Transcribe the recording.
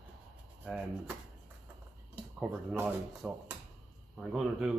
Covered in oil. So what I'm going to do